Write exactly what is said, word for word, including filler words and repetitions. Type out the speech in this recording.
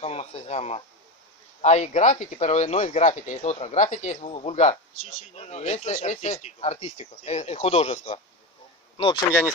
¿Cómo se llama? Hay graffiti, pero no es graffiti, es otra. Graffiti es vulgar. Sí, sí, no, no, esto Y ese, es ese artístico. Artístico, es, es художество. Ну, в общем, я не.